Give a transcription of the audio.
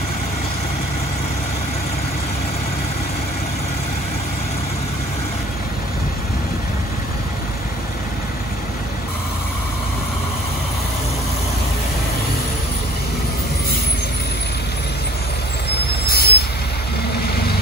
(no speech)